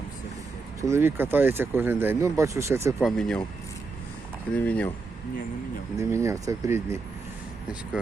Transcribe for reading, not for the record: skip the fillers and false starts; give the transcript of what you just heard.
Чоловік катається кожен день. Ну, бачу, що це поміняв. Чи не міняв? Ні, не міняв. Не міняв, це рідні.